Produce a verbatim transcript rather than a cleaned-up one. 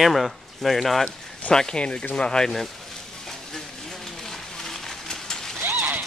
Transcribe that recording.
Camera. No, you're not. It's not candid because I'm not hiding it.